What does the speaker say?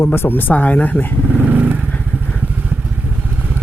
นผสมทรายนะเนี่ย